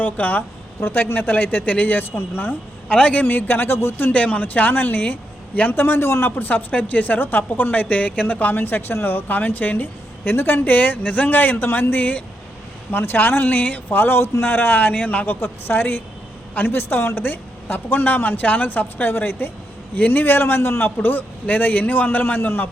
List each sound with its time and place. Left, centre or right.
0.0 s a woman's voice: left
0.8 s a woman's voice: left
2.9 s a man's voice: left
4.1 s a woman's voice: left
6.3 s a woman's voice: left
12.9 s a man's voice: left
14.0 s a man's voice: left
15.4 s a man's voice: left